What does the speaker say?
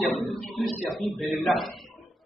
Yapıdır. Kütlesiz yapıyı belirler.